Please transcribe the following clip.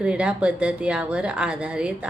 क्रीडा पद्धत यावर आधारित.